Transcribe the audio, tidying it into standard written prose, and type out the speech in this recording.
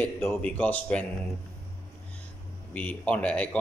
Though, because when we on the aircon.